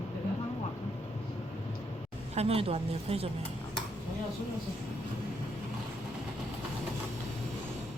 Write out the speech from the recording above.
괜찮은 것 같아. 할머니도 왔네요, 편의점에.